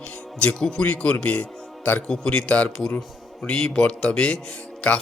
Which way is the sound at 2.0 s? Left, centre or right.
Centre.